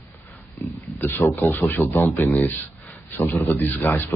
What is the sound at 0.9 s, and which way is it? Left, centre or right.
A man's voice, left.